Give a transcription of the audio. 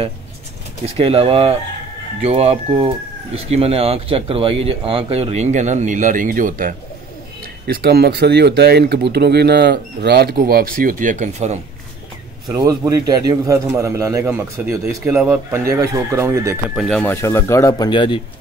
इसके अलावा जो आपको इसकी मैंने आंख चेक करवाई है, जो आंख का जो रिंग है ना, नीला रिंग जो होता है, इसका मकसद ये होता है इन कबूतरों की ना रात को वापसी होती है कन्फर्म। फिरोज़पुरी टैडियों के साथ हमारा मिलाने का मकसद ही होता है। इसके अलावा पंजे का शौक कराऊँ, ये देखें पंजा माशाल्लाह गाढ़ा पंजा जी।